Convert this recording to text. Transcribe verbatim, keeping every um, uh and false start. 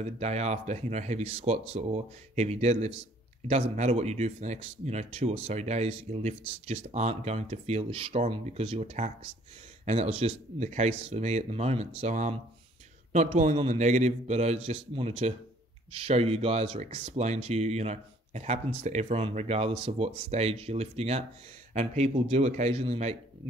The day after, you know, heavy squats or heavy deadlifts, it doesn't matter what you do for the next, you know, two or so days, your lifts just aren't going to feel as strong because you're taxed. And that was just the case for me at the moment. So, um, not dwelling on the negative, but I just wanted to show you guys or explain to you, you know, it happens to everyone regardless of what stage you're lifting at. And people do occasionally make,